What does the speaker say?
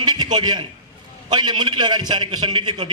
समृद्धिको अभियान, अहिले मुलुकले अगाडि सारेको समृद्धिको।